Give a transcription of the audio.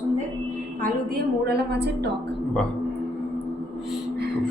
আলু দিয়ে মৌরালা মাছের টক। বাহ, খুব।